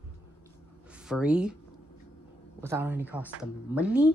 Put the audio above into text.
Free, without any cost of money.